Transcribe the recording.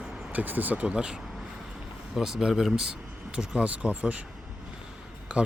Tekstil satıyorlar. Burası berberimiz. Turkuaz Kuaför.